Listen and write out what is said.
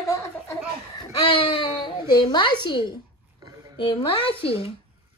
Ah, si Mashi. Si Mashi.